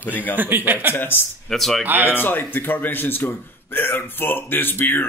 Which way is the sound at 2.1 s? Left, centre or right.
Left.